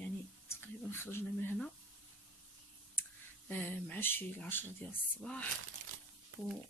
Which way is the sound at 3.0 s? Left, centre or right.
Centre.